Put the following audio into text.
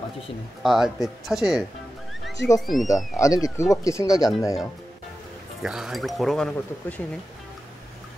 맞으시네. 아, 네, 사실 찍었습니다. 아는 게 그거밖에 생각이 안 나요. 야, 이거 걸어가는 것도 끝이네.